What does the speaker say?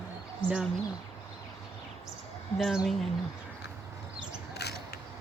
Dami oh. Daming ano.